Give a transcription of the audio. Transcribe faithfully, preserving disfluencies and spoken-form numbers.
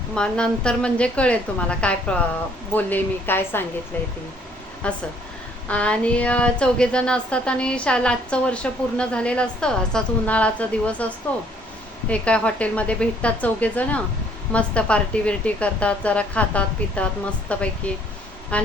मग नंतर म्हणजे कळेल तुम्हाला काय प्र बोलले मी, काय सांगितलं आहे ते असं. आणि चौघेजणं असतात आणि शा लास्टचं वर्ष पूर्ण झालेलं असतं. असाच उन्हाळ्याचा दिवस असतो. एका हॉटेलमध्ये भेटतात चौघेजणं, मस्त पार्टी बिर्टी करतात, जरा खातात पितात मस्तपैकी. आणि.